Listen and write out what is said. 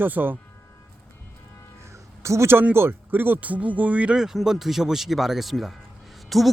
두부 전골 그리고 두부구이를 한번 드셔보시기 바라겠습니다. 두부.